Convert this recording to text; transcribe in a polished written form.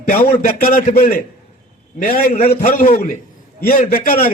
ಬೆವ್ರು ಬೆಕ್ಕದಟ್ಟು ಬೀಳಿ, ಮ್ಯಾಗ ರಗತ್ ಹರಿದು ಹೋಗ್ಲಿ, ಏನ್ ಬೇಕಾದಾಗ್ಲಿ.